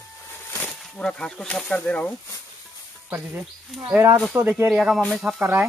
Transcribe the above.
पूरा घास को साफ कर दे रहा हूँ, कर दीजिए। ये रहा दोस्तों, देखिए रिया का मम्मी साफ कर रहा है।